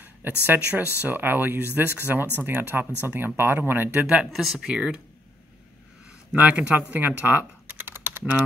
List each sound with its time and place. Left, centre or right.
0.0 s speech: right
4.3 s speech: centre
4.6 s speech: centre
6.3 s speech: right